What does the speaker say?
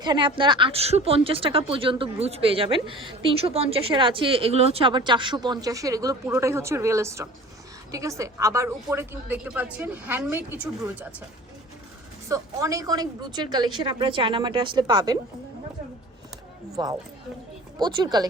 এখানে আপনারা 850 টাকা পর্যন্ত ব্রুচ পেয়ে যাবেন। 350-এর আছে, এগুলো হচ্ছে আবার 450-এর, এগুলো পুরোটাই হচ্ছে রিয়েল স্টোন, ঠিক আছে। আবার উপরে কিন্তু দেখতে পাচ্ছেন হ্যান্ডমেড কিছু ব্রুচ আছে। সো অনেক অনেক ব্রুচের কালেকশন আপনারা চায়না মার্টে আসলে পাবেন। ওয়াও, প্রচুর কালেকশন।